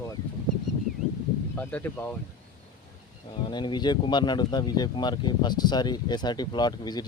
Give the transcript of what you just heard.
పద్ధతి బాగుంది. నేను విజయ్ కుమార్ని అడుగుతా. విజయ్ కుమార్కి ఫస్ట్ సారి ఎస్ఆర్టీ ప్లాట్కి విజిట్.